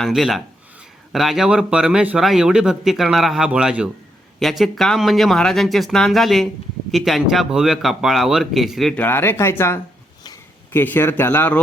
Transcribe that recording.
आणलेला. राजावर परमेश्वरा एवढी भक्ती करणारा हा भोळाजीव. याचे काम म्हणजे महाराजांचे स्नान झाले की त्यांच्या भव्य कपाळावर केशरी टिळा रेखायचा. केशर त्याला.